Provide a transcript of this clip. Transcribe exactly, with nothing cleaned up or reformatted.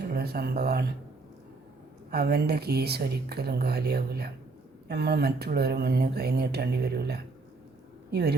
സംഭവമാണ്. അവന്റെ കീശ ഒരിക്കലും കാലിയാവില്ല. നമ്മൾ മറ്റുള്ളവരുടെ മുന്നിൽ കൈ നീട്ടേണ്ടി വരില്ല. ഈ ഒരു.